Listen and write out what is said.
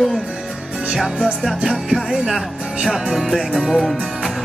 Ich hab was, das hat keiner. Ich hab ne Menge Mond.